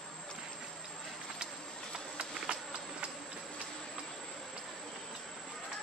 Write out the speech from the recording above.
(no speech)